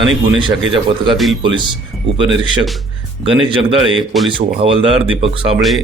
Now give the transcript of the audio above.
स्थानिक गुन्हे शाखेच्या पथकातील पोलीस उपनिरीक्षक गणेश जगदाळे, पोलीस हवालदार दीपक साबळे.